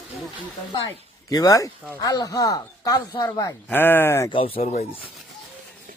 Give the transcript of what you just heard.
ভাই। কি ভাই? আলহা কাউসার ভাই। হ্যাঁ, কাউসার ভাই দিছে।